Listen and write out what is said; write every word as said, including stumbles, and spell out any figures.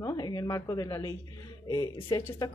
¿No? En el marco de la ley. Eh, se ha hecho esta